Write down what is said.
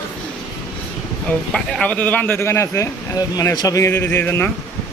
ও, আপাতত বান্ধব দোকানে আছে, মানে শপিংয়ে যেতেছে এই জন্য।